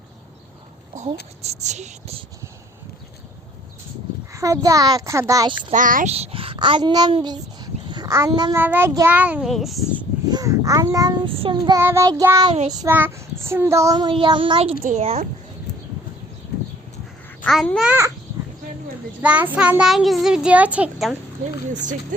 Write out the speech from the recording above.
O çiçek. Hadi arkadaşlar. Annem eve gelmiş. Annem şimdi eve gelmiş. Ben şimdi onun yanına gidiyorum. Anne, ben senden gizli video çektim. Ne videosu çektin?